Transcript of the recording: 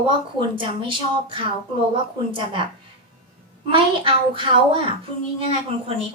ว่าคุณจะไม่ชอบเขา กลัวว่าคุณจะแบบ ไม่เอาเขาอ่ะพูดง่ายๆคนคนนี้